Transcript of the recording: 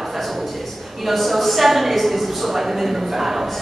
That's all it is. You know, so 7 is sort of like the minimum for adults.